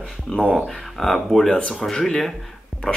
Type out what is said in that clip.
Но боли от сухожилия.